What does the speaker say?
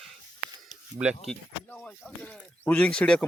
Black king cruising CDA.